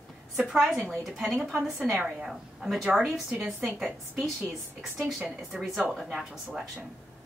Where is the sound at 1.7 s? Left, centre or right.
Right.